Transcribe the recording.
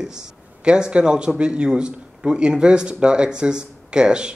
Cash can also be used to invest the excess cash.